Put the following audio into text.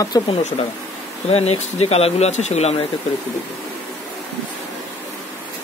মাত্র 1500 টাকা। তো ভাইয়া নেক্সট যে কালারগুলো আছে সেগুলো আমরা এক এক করে একটু দেখবো।